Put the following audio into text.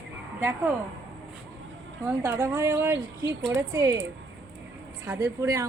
দেখো তোমার দাদা ভাই আবার কি করেছে, ছাদের পরে।